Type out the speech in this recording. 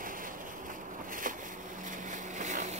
(no speech)